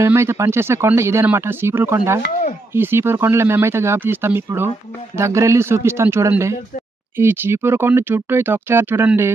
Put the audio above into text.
మేమైతే పనిచేసే కొండ ఇదేనమాట, చీపురు కొండ. ఈ చీపురు కొండలో మేమైతే గాబు తీస్తాం. ఇప్పుడు దగ్గర వెళ్ళి చూపిస్తాను చూడండి. ఈ చీపురు కొండ చుట్టూ అయితే ఒకసారి చూడండి.